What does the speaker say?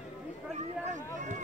Nicht verlieren!